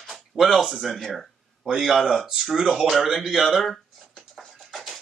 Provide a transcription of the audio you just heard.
What else is in here? Well, you got a screw to hold everything together.